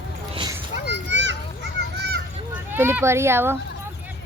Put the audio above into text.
પેલી પરી આવો.